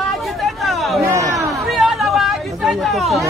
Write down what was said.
Agitators! Free all our agitators!